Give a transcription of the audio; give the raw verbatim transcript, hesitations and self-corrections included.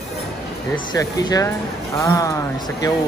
Esse aqui já... Ah, esse aqui é o